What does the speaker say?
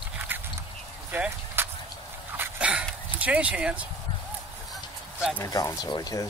Okay? To change hands, practice. My gauntlets are like his.